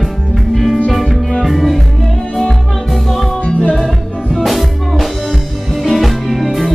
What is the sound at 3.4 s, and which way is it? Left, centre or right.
Music, left.